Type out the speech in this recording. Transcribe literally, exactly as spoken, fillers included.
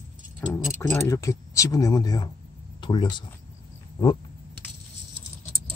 그냥 이렇게 집어내면 돼요. 돌려서. 어?